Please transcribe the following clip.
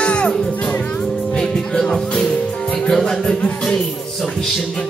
Baby girl, I'm fiending, and girl, I know you fiend, so we shouldn't.